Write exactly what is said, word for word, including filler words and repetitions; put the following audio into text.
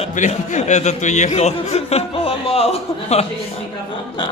Блин, этот уехал. Поломал.